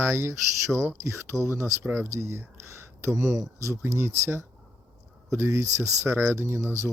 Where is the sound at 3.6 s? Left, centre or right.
Right.